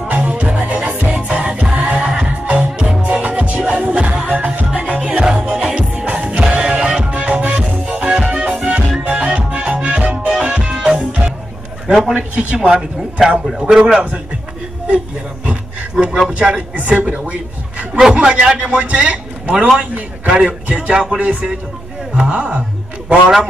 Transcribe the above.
Nakole kiki mwami ntambula ogenda okulaba musajja yarabbi ng'omuga mukyala sembera wendi ng'omanya ndi muki mulungi. Kale kyekyakuleese ekyo. Bawala.